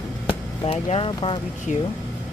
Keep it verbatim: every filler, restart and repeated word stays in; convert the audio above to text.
Backyard barbecue.